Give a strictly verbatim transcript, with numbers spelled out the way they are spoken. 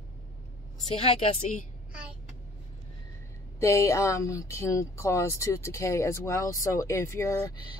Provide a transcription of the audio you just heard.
Say hi, Gussie. Hi. They um, can cause tooth decay as well. So if your